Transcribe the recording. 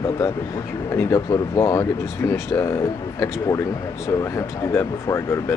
About that. I need to upload a vlog. I just finished exporting, so I have to do that before I go to bed.